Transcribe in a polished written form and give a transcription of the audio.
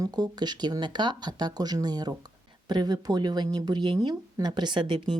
Кишківника, а також нирок. При виполюванні бур'янів на присадибній